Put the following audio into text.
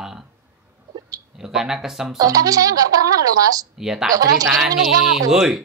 Ya karena kesemsem. Oh, tapi saya nggak pernah loh, Mas. Ya tak Nggak pernah dikirimin uang aku. Woi.